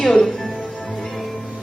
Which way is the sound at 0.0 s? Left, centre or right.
Centre.